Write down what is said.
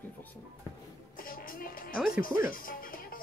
Ah ouais, c'est cool.